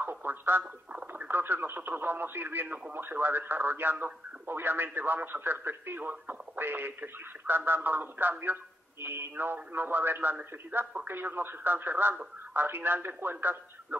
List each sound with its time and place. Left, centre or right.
0.0 s speech: right